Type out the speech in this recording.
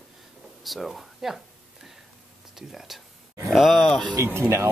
So yeah, let's do that. 18 hours.